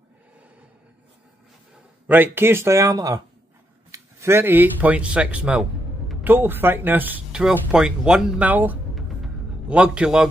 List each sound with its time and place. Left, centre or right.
2.0 s speech: centre